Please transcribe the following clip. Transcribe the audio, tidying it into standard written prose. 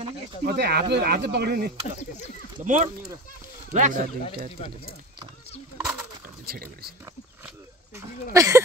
अझै हातले पक्रिनु नि। एउटा, दुईटा, तिनटा, चारटा, पाँच छेडेको रहेछ।